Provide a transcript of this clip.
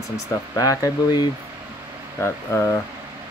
Some stuff back, I believe. Got